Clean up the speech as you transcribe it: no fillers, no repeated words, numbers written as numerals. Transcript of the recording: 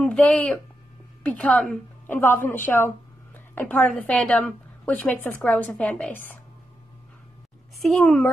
They become involved in the show and part of the fandom, which makes us grow as a fan base. Seeing